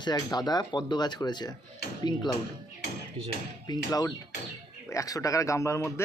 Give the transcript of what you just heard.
এক দাদা পদ্ম গাছ করেছে, pink cloud. Pink cloud 100 টাকার গামলার মধ্যে।